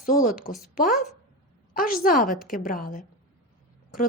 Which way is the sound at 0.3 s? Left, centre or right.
Left.